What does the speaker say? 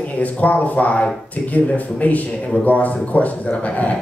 Is qualified to give information in regards to the questions that I'm gonna ask.